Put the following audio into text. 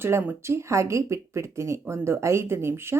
ಮುಚ್ಚಳ ಮುಚ್ಚಿ ಹಾಗೆ ಬಿಟ್ಬಿಡ್ತೀನಿ ಒಂದು 5 ನಿಮಿಷ.